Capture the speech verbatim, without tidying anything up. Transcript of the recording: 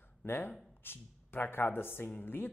né, para cada cem litros.